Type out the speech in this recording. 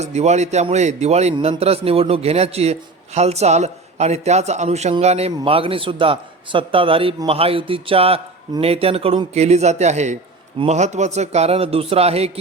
दिवाळी, त्यामुळे दिवाळीनंतरच निवडणूक घेण्याची हालचाल आणि त्याच अनुषंगाने मागणीसुद्धा सत्ताधारी महायुतीच्या नेत्यांकडून केली जाते आहे. महत्त्वाचं कारण दुसरं आहे की.